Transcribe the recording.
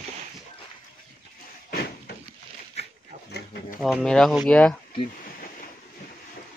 और मेरा हो गया।